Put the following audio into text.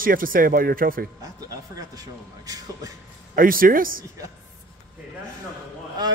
You have to say about your trophy? I forgot to show him, actually. Are you serious? Yeah. Okay, that's number one.